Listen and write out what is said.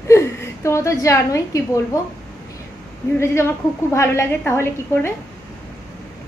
তোমরা তো জানোই কি বলবো। ভিডিওটা যদি আমার খুব খুব ভালো লাগে তাহলে কি করবে?